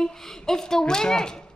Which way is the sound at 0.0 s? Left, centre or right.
Centre.